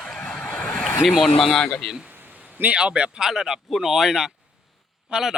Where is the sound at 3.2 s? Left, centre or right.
Centre.